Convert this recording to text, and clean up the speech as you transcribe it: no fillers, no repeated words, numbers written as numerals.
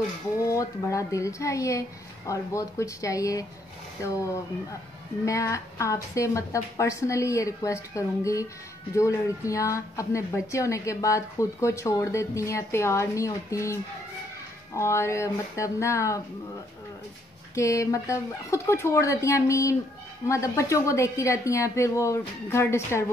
बहुत बड़ा दिल चाहिए और बहुत कुछ चाहिए। तो मैं आपसे मतलब पर्सनली ये रिक्वेस्ट करूँगी, जो लड़कियाँ अपने बच्चे होने के बाद ख़ुद को छोड़ देती हैं, तैयार नहीं होती और मतलब ना कि मतलब ख़ुद को छोड़ देती हैं, मीन मतलब बच्चों को देखती रहती हैं, फिर वो घर डिस्टर्ब।